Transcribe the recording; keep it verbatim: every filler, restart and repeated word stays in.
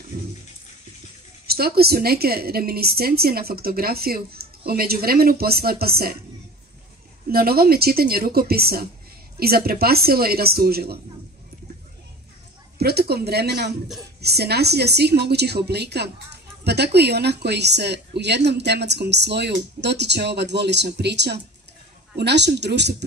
Što ako su neke reminiscencije na faktografiju u međuvremenu postale pase? No novo me čitanje rukopisa i zaprepastilo i rastužilo. Protokom vremena se nasilja svih mogućih oblika, pa tako i ona kojih se u jednom tematskom sloju dotiče ova dvolična priča, u našem društvu.